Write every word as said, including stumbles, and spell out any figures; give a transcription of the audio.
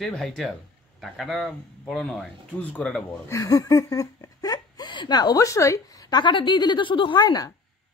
Vital, টাকাটা বড় নয়, চুজ করাটা বড়। না, অবশ্যই টাকাটা দিয়ে দিলে তো শুধু হয় না।